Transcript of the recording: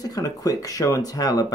A kind of quick show and tell